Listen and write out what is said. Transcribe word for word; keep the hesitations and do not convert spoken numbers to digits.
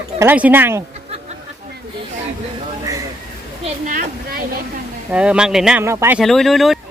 กำลังสินั่ง เห็นน้ำได้เลย เออมักเล่นน้ำเนาะไปฉลุยลุยลุย.